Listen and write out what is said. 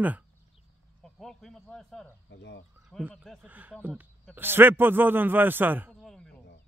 Pa koliko ima 20 ara? Pa da. To ima 10 i tamo 15. Sve pod vodom 20 ara. Pod vodom bilo.